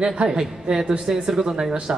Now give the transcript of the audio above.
ね、はい、出演することになりました。